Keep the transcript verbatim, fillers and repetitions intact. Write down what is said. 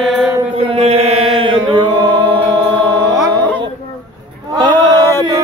Mister Cornelio. Happy.